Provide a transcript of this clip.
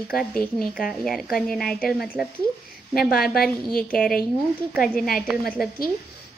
का देखने का। या कंजेनाइटल मतलब कि मैं बार बार ये कह रही हूँ कि कंजेनाइटल मतलब कि।